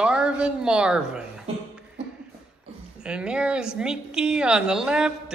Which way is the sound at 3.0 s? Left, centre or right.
Centre.